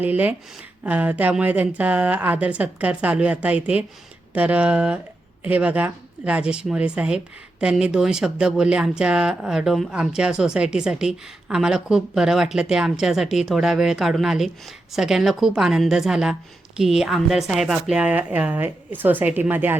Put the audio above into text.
आलेले आहे, त्यामुळे त्यांचा आदर सत्कार चालू आहे आता इथे. तर हे बघा, राजेश मोरे साहेब, त्यांनी दोन शब्द बोलले आमच्या सोसायटीसाठी. आम्हाला खूप बरं वाटलं, ते आमच्यासाठी थोडा वेळ काढून आले. सगळ्यांना खूप आनंद झाला की आमदार साहेब आपल्या सोसायटीमध्ये आले.